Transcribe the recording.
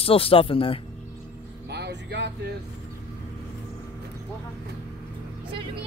Still stuff in there. Miles, you got this. So do we